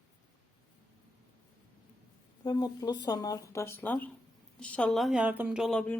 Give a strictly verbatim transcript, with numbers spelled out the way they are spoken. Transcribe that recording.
Ve mutlu son arkadaşlar. İnşallah yardımcı olabilmişimdir.